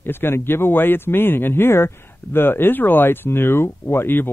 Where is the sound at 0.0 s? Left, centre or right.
Left.